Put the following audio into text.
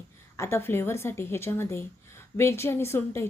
आता फ्लेवरसाठी ह्याच्यामध्ये वेलची आणि सुंठ.